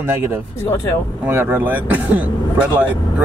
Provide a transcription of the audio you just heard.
Negative. Please go to. Oh my god, red light. Red light.